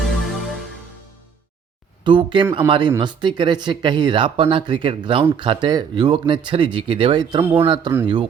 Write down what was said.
તું કેમ અમારી મસ્તી કરે છે કહી રાપરના ક્રિકેટ ગ્રાઉન્ડ ખાતે યુવકને છરી ઝીકી દેવાઈ. ત્રંબોના ત્રણ યુવકો.